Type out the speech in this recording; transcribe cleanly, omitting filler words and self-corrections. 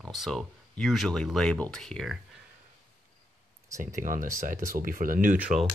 Also usually labeled here. Same thing on this side. This will be for the neutral.